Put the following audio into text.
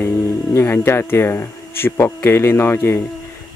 Nhưng hành gia thì chỉ bỏ kế lên nó thì.